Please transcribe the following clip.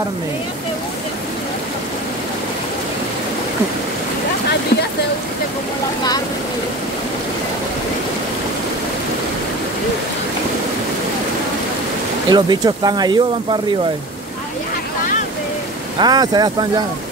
Carmen. Ella se hunde, mira. Mira, se hunde como la carne. ¿Y los bichos están ahí o van para arriba? Allá están, ve. Ah, ya están ya.